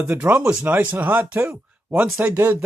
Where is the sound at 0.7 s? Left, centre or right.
Right.